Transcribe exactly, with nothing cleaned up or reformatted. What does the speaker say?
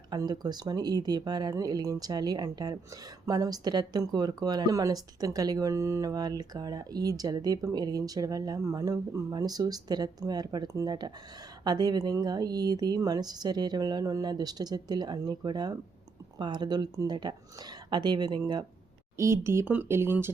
అందుకోసమని ఈ దీపారాధన వెలిగించాలి అంటారు. మనం స్థిరత్వం కోరుకోవాలని మనస్తత్వం కలిగి ఉన్న వాళ్ళు కాడ ఈ జలదీపం వెలిగించడం వల్ల మనం మనసు స్థిరత్వం ఏర్పడుతుందట. అదేవిధంగా ఇది మనసు శరీరంలో ఉన్న దుష్టశక్తులు అన్నీ కూడా పారదోలుతుందట. అదేవిధంగా ఈ దీపం వెలిగించడం.